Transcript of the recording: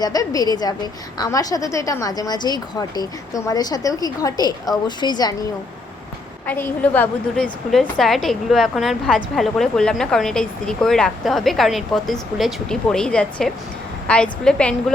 যাবে, বেড়ে যাবে। আমার সাথে তো এটা মাঝে মাঝেই ঘটে, তোমাদের সাথেও কি ঘটে অবশ্যই জানিও। আর এই হলো বাবু দুটো স্কুলের শার্ট, এগুলো এখন আর ভাঁজ ভালো করে করলাম না, কারণ এটা ইস্ত্রি করে রাখতে হবে, কারণ এরপর তো স্কুলে ছুটি পড়েই যাচ্ছে। আর স্কুলের প্যান্টগুলো।